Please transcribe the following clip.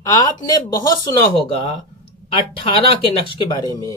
आपने बहुत सुना होगा 18 के नक्श के बारे में।